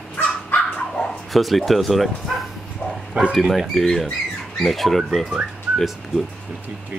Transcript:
First litter also, right? 59th day, natural birth. That's good. 53.